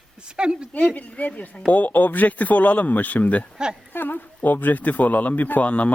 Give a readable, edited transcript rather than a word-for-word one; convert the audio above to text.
Sen Ne diyorsan. Objektif olalım mı şimdi? Tamam. Objektif olalım, bir puanlama.